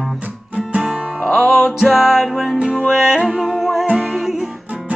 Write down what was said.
All died when you went away.